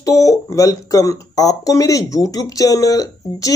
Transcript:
तो welcome आपको मेरे YouTube channel.